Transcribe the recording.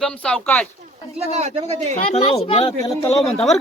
एकदम सावकाश. तलाव, त्याला तलाव म्हणता बरं.